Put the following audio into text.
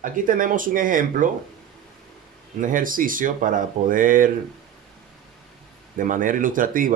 Aquí tenemos un ejemplo, un ejercicio para poder de manera ilustrativa.